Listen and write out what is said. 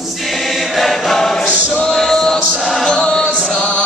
Shoshanoza.